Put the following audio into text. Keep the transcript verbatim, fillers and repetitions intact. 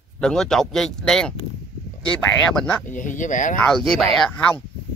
Đừng có chột dây đen, dây bẹ mình á. Dây bẹ đó. Ờ dây bẹ không.